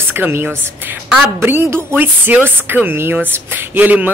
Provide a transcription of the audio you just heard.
Caminhos, abrindo os seus caminhos. E ele